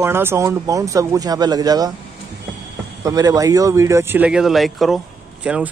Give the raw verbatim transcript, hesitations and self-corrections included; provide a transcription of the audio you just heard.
Sound pound सब कुछ यहाँ पे लग जाएगा। तो मेरे भाइयों वीडियो अच्छी लगी तो लाइक करो, चैनल।